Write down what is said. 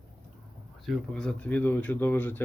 Хотів показати відео "Чудове життя".